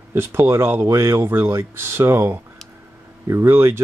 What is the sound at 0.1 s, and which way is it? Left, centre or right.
Speech, right.